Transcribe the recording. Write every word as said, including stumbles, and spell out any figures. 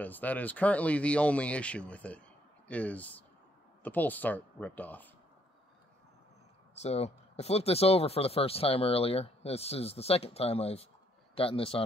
That is currently the only issue with it, is the pull start ripped off. So I flipped this over for the first time earlier. This is the second time I've gotten this on.